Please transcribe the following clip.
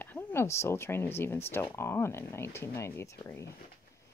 I don't know if Soul Train was even still on in 1993.